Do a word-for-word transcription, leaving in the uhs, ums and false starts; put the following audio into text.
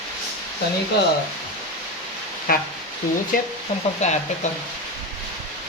ตอนนี้ก็ ขัดถูเช็ดทำความสะอาดไปก่อน